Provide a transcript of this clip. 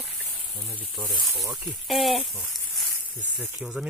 Ana Vitória Rock? É. Ó, esses aqui é os